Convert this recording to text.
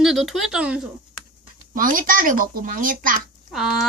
근데 너 토했다면서. 망했다를 먹고 망했다. 아.